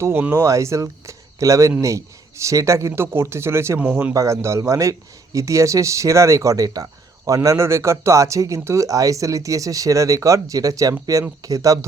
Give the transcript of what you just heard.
অন্য আইএসএল ক্লাবের নেই, সেটা কিন্তু করতে চলেছে মোহনবাগান দল। মানে ইতিহাসের সেরা রেকর্ড এটা। অন্যান্য রেকর্ড তো আছেই, কিন্তু আইএসএল ইতিহাসের সেরা রেকর্ড, যেটা চ্যাম্পিয়ন খেতাব।